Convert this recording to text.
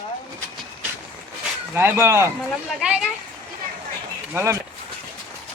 લાય બળ. મલમ લગાएगा. મલમ.